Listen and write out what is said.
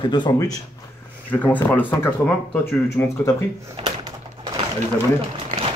Pris deux sandwichs. Je vais commencer par le 180. Toi, tu montres ce que t'as pris. Allez, les abonnés.